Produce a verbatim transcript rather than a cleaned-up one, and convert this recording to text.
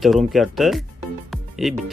Bitta rom karta и bitta.